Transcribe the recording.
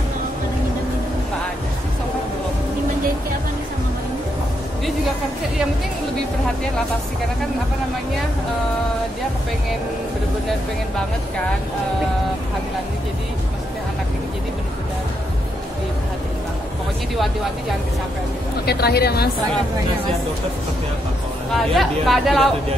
Kalau ada ngidam-ngidam? Nggak ada sih, so far belum. Dimanjain kayak apa nih sama Mbak ini? Dia juga kerja, yang penting lebih perhatian lah pasti, karena kan apa namanya, dia kepengen bener-bener pengen banget kan kehamilan ini, jadi maksudnya anak ini jadi bener-bener diperhatiin banget. Pokoknya diwanti-wanti jangan kecapean gitu. Oke, terakhir ya Mas. Terakhir, Mas. Nasihat dokter seperti apa kalau Nggak ada, nggak ada. Tidak terjadi?